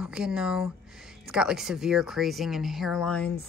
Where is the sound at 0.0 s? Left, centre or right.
Centre.